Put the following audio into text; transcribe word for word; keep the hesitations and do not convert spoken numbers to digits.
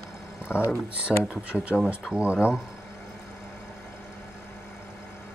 არ ვიცი საერთოდ შეჭამეს თუ არა.